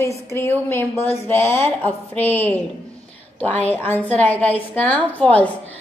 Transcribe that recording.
His crew members were afraid. तो answer आएगा इसका फॉल्स।